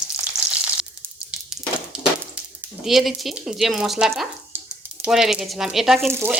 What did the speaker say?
দিয়ে দিচ্ছি যে মশলাটা করে রেখেছিলাম, এটা কিন্তু।